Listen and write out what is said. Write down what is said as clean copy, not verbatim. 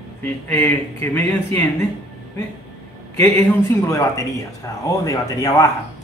¿Sí? Que medio enciende, ¿sí? Que es un símbolo de batería, o sea, o de batería baja.